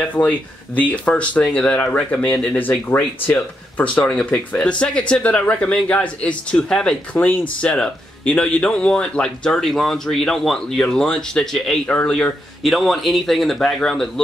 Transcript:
Definitely the first thing that I recommend and is a great tip for starting a Picfed. The second tip that I recommend, guys, is to have a clean setup. You know, you don't want like dirty laundry. You don't want your lunch that you ate earlier. You don't want anything in the background that looks